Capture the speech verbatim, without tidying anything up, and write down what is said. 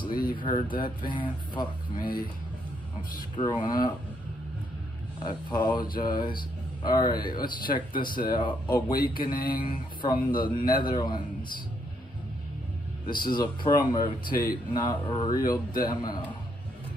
You've heard that band? Fuck me. I'm screwing up. I apologize. Alright, let's check this out. Awakening from the Netherlands. This is a promo tape, not a real demo.